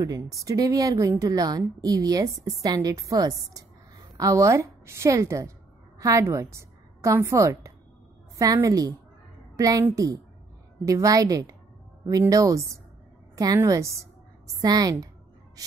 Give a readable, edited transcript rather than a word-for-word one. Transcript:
Students, today we are going to learn EVS Standard First. Our shelter, hard words, comfort, family, plenty, divided, windows, canvas, sand.